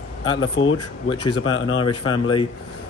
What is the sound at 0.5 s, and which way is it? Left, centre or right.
Speech, left.